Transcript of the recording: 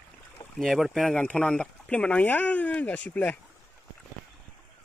Niaibo ripengrang gantonan dakpile man·angenga, ga·supile.